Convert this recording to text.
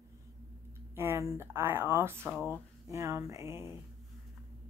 And I also am a